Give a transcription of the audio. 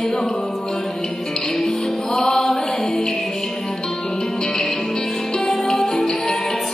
Already shining. When all the planets.